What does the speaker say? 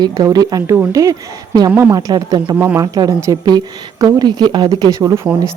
గౌరీ అంటూ ఉంటే మీ అమ్మ మాట్లాడుతుంటమ్మా మాట్లాడని చెప్పి గౌరీకి ఆదికేశవులు ఫోన్ ఇస్తారు.